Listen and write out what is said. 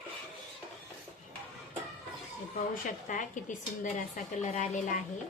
हे पाहू शकता किती सुंदर असा कलर आलेला आहे.